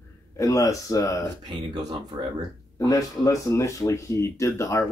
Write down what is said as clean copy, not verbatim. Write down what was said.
Unless this painting goes on forever. Unless initially he did the artwork.